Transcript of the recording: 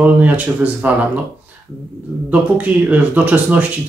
Wolny, ja cię wyzwalam. No, dopóki w doczesności